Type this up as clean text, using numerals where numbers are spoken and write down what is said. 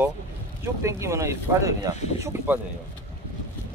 쭉 당기면은 이렇게 빠져요. 그냥 쉽게 빠져요.